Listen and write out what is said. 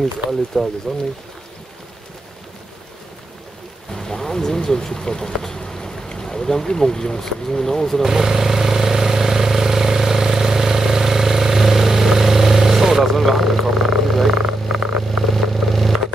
Ist alle Tage sonnig. Wahnsinn, so ein Schubverband. Aber die haben Übung, die Jungs. Die wissen genau, was sie da machen. So, da sind wir angekommen in Lübeck.